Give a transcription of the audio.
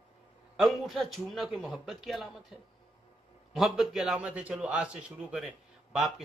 अंगूठा चूमना कोई मोहब्बत की अलामत है? मोहब्बत की अलामत है। चलो आज से शुरू करें, बाप के।